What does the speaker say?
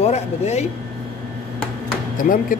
الورق بتاعي تمام كده.